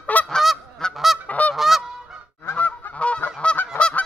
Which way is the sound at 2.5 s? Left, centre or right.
Left.